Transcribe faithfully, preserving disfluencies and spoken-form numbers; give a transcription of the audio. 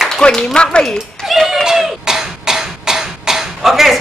Kok nyimak bayi? Oke.